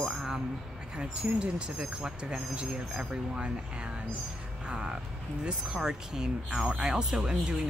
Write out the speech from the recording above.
I kind of tuned into the collective energy of everyone, and this card came out. I also am doing